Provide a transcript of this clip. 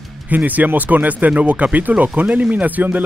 Iniciamos con este nuevo capítulo con la eliminación de